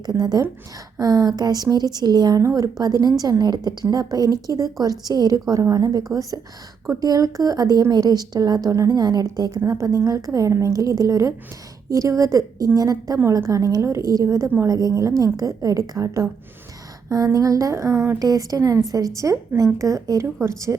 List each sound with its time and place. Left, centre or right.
0.0 s a woman's voice: right